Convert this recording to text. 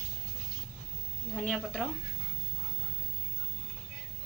ଧନିଆ ପତ୍ର।